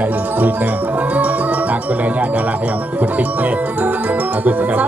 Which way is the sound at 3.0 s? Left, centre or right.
Right.